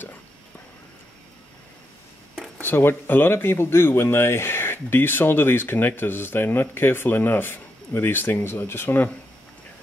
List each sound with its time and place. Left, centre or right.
2.6 s speech: left